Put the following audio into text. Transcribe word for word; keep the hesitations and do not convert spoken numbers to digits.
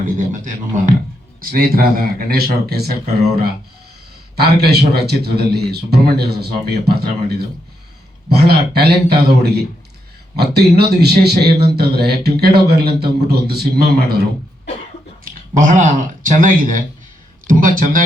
ಮಾಡಿದೆ. ಮತ್ತು ನಮ್ಮ ಸ್ನೇಹಿತರಾದ ಗಣೇಶ್ ರಾವ್ ಕೇಸರ್ಕರ್ ಅವರ ತಾರಕೇಶ್ವರ ಚಿತ್ರದಲ್ಲಿ ಸುಬ್ರಹ್ಮಣ್ಯ ಸ್ವಾಮಿಯ ಪಾತ್ರ ಮಾಡಿದರು. ಬಹಳ ಟ್ಯಾಲೆಂಟ್ ಆದ ಹುಡುಗಿ. ಮತ್ತು ಇನ್ನೊಂದು ವಿಶೇಷ ಏನಂತಂದರೆ, ಟ್ವಿಂಕೆಡೋ ಗರ್ಲ್ ಅಂತ ಅಂದ್ಬಿಟ್ಟು ಒಂದು ಸಿನಿಮಾ ಮಾಡಿದ್ರು. ಬಹಳ ಚೆನ್ನಾಗಿದೆ, ತುಂಬ ಚೆನ್ನಾಗಿ.